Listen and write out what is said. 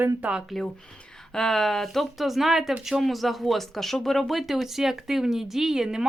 Пентаклів. Тобто, знаєте, в чому загвоздка? Щоб робити оці активні дії, немає.